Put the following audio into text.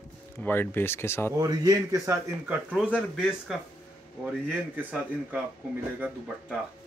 White base के साथ। और ये इनके साथ इनका ट्राउजर बेस का, और ये इनके साथ इनका आपको मिलेगा दुपट्टा।